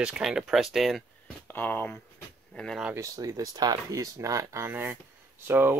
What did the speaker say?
Just kind of pressed in, and then obviously this top piece not on there. So.